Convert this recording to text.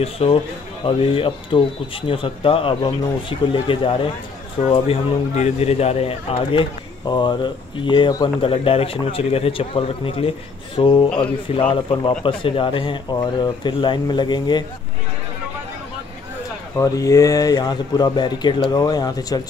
सो अभी अब तो कुछ नहीं हो सकता, अब हम लोग उसी को लेके जा रहे हैं। सो अभी हम लोग धीरे धीरे जा रहे हैं आगे और ये अपन गलत डायरेक्शन में चले गए थे चप्पल रखने के लिए। सो अभी फ़िलहाल अपन वापस से जा रहे हैं और फिर लाइन में लगेंगे। और ये है, यहाँ से पूरा बैरिकेड लगा हुआ है, यहाँ से चल।